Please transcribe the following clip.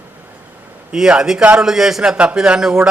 ఈ అధికారులు చేసిన తప్పిదాన్ని కూడా.